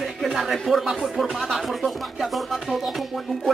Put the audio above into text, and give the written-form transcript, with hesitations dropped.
Que la reforma fue formada por dos más que adornan todo como en un cuento.